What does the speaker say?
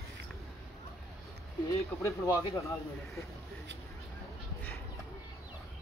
ये कपड़े फुड़वा के जाना आज मैंने।